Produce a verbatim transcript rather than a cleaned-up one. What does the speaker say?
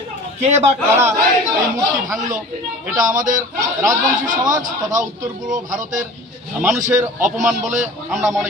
কে বা কারা এই মূর্তি ভাঙলো, এটা আমাদের রাজবংশী সমাজ তথা উত্তর পূর্ব ভারতের মানুষের অপমান বলে আমরা মনে।